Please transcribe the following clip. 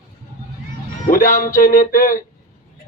उद्या आमचे नेते.